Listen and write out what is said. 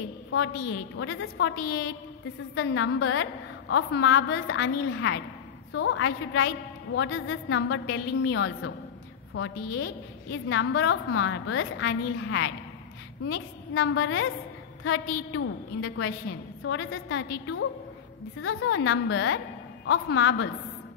48. What is this 48? This is the number of marbles Anil had. So I should write what is this number telling me also. 48 is number of marbles Anil had. Next number is 32 in the question. So what is this 32? This is also a number of marbles.